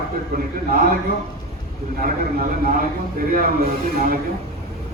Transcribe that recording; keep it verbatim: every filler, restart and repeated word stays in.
Participate பண்ணிட்டு நாளைக்கும் இது நடக்கிறதுனால நாளைக்கும் தெரியாதவங்களை வச்சு நாளைக்கும்.